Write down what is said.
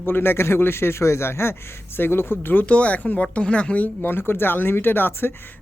বলি না কেন এগুলি শেষ হয়ে যায়। হ্যাঁ, সেগুলো খুব দ্রুত এখন বর্তমানে আমি মনে করি যে আনলিমিটেড আছে।